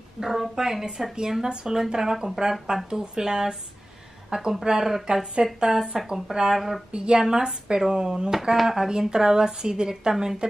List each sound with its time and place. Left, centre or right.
0.2 s a woman's voice: centre
6.9 s a woman's voice: centre